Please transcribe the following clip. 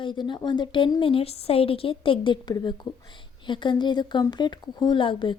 ಇದನ್ನು ಒಂದು 10 ಮಿನಿಟ್ಸ್ ಸೈಡಿಗೆ ತೆಗೆದಿಟ್ಬಿಡಬೇಕು, ಯಾಕಂದರೆ ಇದು ಕಂಪ್ಲೀಟ್ ಕೂಲ್ ಆಗಬೇಕು.